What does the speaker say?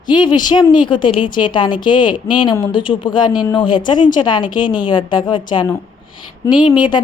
ఈ విషయం నీకు తెలియచేయటానికే నేను ముందు చూపుగా నిన్ను హెచ్చరించడానికే నీ వద్దకు వచ్చాను. నీ మీద.